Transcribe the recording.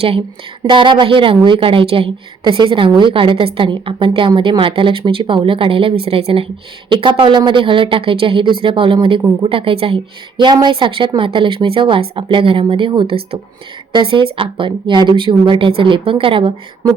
आहे. दाराबाहेर रांगोळी काढायची आहे. तसेच रांगोळी काढत असताना आपण त्यामध्ये माता लक्ष्मीची पावलं काढायला विसरायचं नाही. एका पावलामध्ये हळद टाकायची आहे, दुसऱ्या पावलामध्ये कुंकू टाकायचं आहे. यामुळे साक्षात माता लक्ष्मीचा वास आपल्या घरामध्ये होत असतो. तसेच आपण या दिवशी उंबरठ्याचं लेपन करावं.